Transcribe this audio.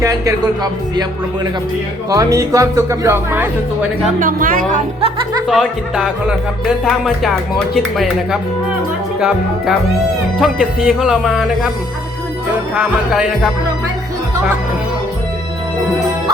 แคนเกนคุณขอบเสียงปรบมือนะครับ ขอมีความสุขกับดอกไม้สวยๆนะครับ ดอกไม้ก่อน ของซอจิตตาของเราครับ เดินทางมาจากหมอชิดใหม่นะครับ กับช่องเจ็ดสีของเรามานะครับ เดินทางมาไกลนะครับ เอาดอกไม้ไปคืนโต๊ะ ครับ